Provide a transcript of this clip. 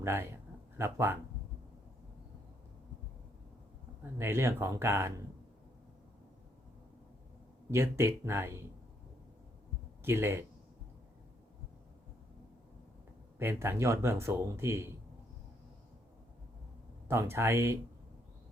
ได้รับฟัง ในเรื่องของการ ยึดติดใน กิเลส เป็นสังโยชน์เบื้องสูงที่ ต้องใช้